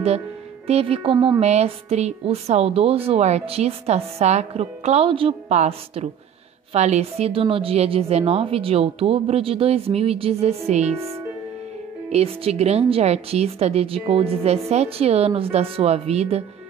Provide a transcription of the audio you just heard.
Teve como mestre o saudoso artista sacro Cláudio Pastro, falecido no dia 19 de outubro de 2016. Este grande artista dedicou 17 anos da sua vida